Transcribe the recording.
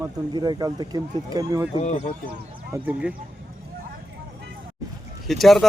गिरायकाला तर किमतीत कमी होतील की? होतील की? ही चार.